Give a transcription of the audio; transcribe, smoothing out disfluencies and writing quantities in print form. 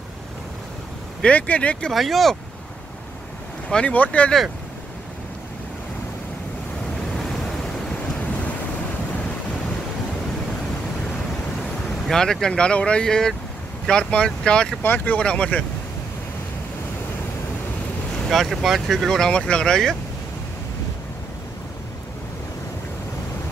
देख के भाइयों, पानी बहुत तेज है। यहाँ तक अंदाजा हो रहा है ये 4 से 5 किलो का रामस है, 4 से 5-6 किलो रामस लग रहा है ये।